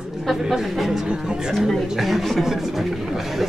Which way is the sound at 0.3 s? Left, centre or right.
Centre.